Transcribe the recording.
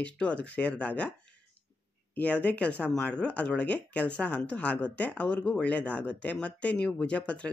ಇಷ್ಟು ಅದಕ್ಕೆ ಸೇರಿದಾಗ ಯಾವುದೇ ಕೆಲಸ ಮಾಡಿದ್ರೂ ಅದರೊಳಗೆ ಕೆಲಸ ಅಂತೂ ಆಗುತ್ತೆ, ಅವ್ರಿಗೂ ಒಳ್ಳೆಯದಾಗುತ್ತೆ. ಮತ್ತು ನೀವು ಭುಜಪತ್ರೆ.